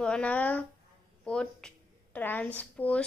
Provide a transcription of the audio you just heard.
Gonna put transpose.